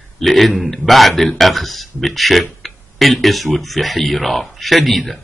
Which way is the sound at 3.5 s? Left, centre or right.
Centre.